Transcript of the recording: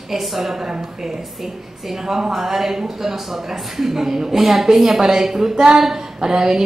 Es solo para mujeres, sí. Sí, nos vamos a dar el gusto nosotras. Bueno, una peña para disfrutar, para venir.